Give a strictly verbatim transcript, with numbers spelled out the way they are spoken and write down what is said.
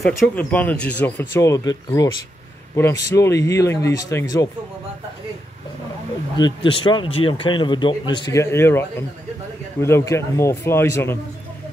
If I took the bandages off, it's all a bit gross, but I'm slowly healing these things up. The, the strategy I'm kind of adopting is to get air at them without getting more flies on them.